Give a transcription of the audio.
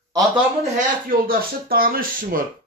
Adamın həyat yoldaşı danışmır.